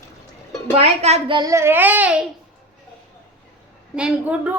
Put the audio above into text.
Bye కాదు, గల్లు. ఏ, నేను గుడ్డు.